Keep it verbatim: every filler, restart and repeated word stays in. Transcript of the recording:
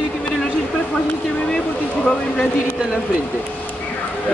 Hay que ver en los espejos a este bebé porque se va a ver una tirita en la frente.